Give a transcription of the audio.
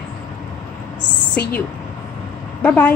See you. Bye bye.